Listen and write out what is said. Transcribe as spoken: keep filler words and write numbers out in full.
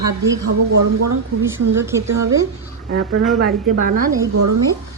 ভাত দিয়ে খাবো গরম গরম, খুবই সুন্দর খেতে হবে। আর আপনারাও বাড়িতে বানান এই গরমে।